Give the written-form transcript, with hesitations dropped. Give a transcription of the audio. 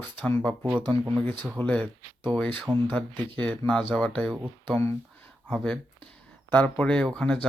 স্থান বা পুরাতন কোনো কিছু হলে তো এই সন্ধ্যার দিকে না যাওয়াটাই উত্তম হবে। তারপরে ওখানে।